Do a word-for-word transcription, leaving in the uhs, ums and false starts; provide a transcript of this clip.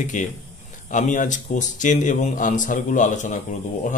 থেকে আমি আজ কোশ্চেন এবং আনসারগুলো আলোচনা করে দেবো।